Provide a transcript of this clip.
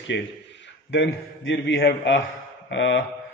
Scale. Then there we have a